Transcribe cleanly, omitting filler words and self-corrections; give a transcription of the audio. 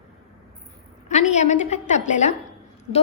आणि यामध्ये फक्त आपल्याला